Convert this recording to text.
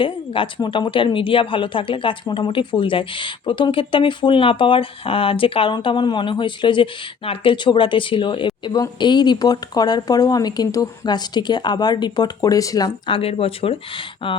গাছ মোটামুটি আর মিডিয়া ভালো থাকলে গাছ মোটামুটি ফুল দেয়। প্রথম ক্ষেত্রে আমি ফুল না পাওয়ার যে কারণটা আমার মনে হয়েছিল যে নারকেল ছোবড়াতে ছিল, এবং এই রিপোর্ট করার পরেও আমি কিন্তু গাছটিকে আবার রিপোর্ট করেছিলাম আগের বছর।